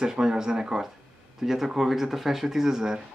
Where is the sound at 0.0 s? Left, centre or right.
Centre.